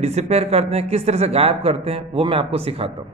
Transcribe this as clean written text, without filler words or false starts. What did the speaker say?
Disappear करते हैं, किस तरह से गायब करते हैं, वो मैं आपको सिखाता हूँ।